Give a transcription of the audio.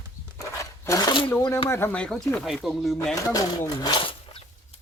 ผมก็ไม่รู้นะว่าทำไมเขาชื่อไผ่ตงลืมแล้งก็งงๆอยู่นะ